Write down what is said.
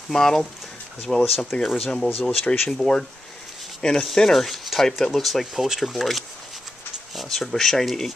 model, as well as something that resembles illustration board, and a thinner type that looks like poster board, sort of a shiny